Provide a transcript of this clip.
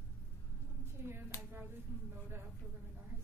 I'm Chaeyoon. I graduated from NODA program in art.